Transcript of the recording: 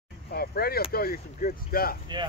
Freddie will throw you some good stuff. Yeah.